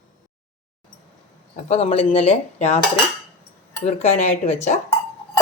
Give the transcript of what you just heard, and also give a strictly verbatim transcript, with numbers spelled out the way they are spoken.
അപ്പോൾ നമ്മൾ ഇന്നലെ രാത്രി കുതിർക്കാനായിട്ട് വെച്ച.